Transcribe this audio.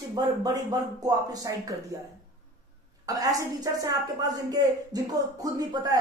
बड़े वर्ग को आपने साइड कर दिया है। अब ऐसे टीचर्स हैं आपके पास जिनको खुद नहीं पता है।